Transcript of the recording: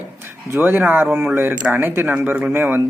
ஜோதிட ஆர்வம் உள்ள இருக்கிற அனைத்து நண்பர்களுமே வந்து.